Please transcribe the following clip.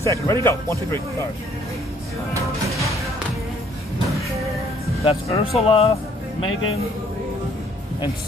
Second. Ready, go. 1, 2, 3. Sorry. That's Ursula, Megan, and